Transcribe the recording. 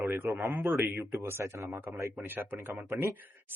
இருக்கிறோம். நம்மளுடைய யூடியூப் சேனலை மறக்காம லைக் பண்ணி, ஷேர் பண்ணி, கமெண்ட் பண்ணி.